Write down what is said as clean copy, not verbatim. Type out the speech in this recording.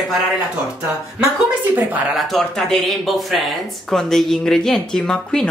Preparare la torta? Ma come si prepara la torta dei Rainbow Friends? Con degli ingredienti, ma qui